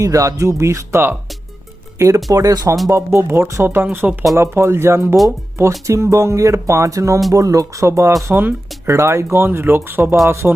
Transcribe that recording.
রাজু বিস্তা। এরপরে সম্ভাব্য ভোট শতাংশ ফলাফল জানব। পশ্চিমবঙ্গের 5 নম্বর লোকসভা আসন রায়গঞ্জ লোকসভা আসন।